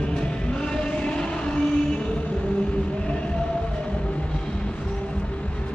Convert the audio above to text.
(no speech)